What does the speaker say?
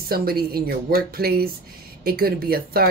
Somebody in your workplace. It could be a third.